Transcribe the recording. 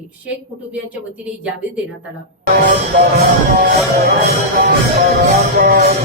शेख कुटुंबियांच्या वतीने यावेळी देण्यात आला.